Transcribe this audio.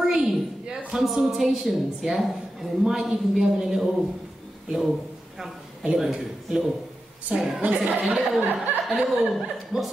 Free consultations, yeah? And we might even be having a little, sorry, one second, a little, what's